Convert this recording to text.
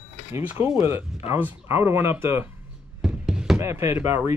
He was cool with it. I would have went up to, I paid about